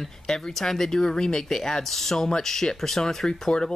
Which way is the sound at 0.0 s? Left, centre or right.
Centre.